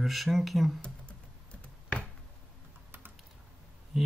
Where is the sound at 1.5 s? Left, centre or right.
Centre.